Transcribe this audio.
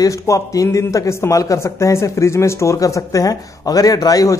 Paste को आप 3 दिन तक इस्तेमाल कर सकते हैं, इसे फ्रिज में स्टोर कर सकते हैं। अगर यह ड्राई हो